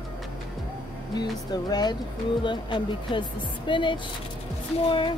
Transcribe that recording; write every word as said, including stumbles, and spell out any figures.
Use the red ruler, and because the spinach is more.